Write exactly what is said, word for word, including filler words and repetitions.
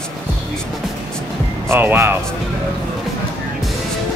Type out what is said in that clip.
Oh, wow.